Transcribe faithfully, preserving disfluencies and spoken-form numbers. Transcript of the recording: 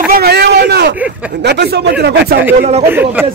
Vanga ye wana napesi obote na koti Angola na koti.